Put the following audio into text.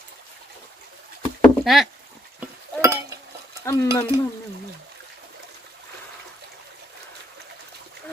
Nè.